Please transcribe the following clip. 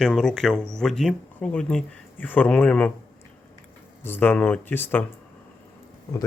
Руки в воді холодній і формуємо з даного тіста.